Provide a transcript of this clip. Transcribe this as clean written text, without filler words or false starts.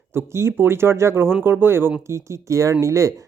তো কী পরিচর্যা গ্রহণ করব এবং কি কি কেয়ার নিলে